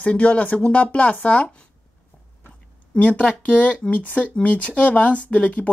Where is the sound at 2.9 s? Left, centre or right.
Left.